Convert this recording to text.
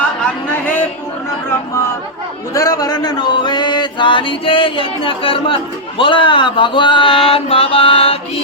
अन्न हे पूर्ण ब्रह्म, उदर भरण नोवे जाणीजे यज्ञ कर्म. बोला भगवान बाबा की.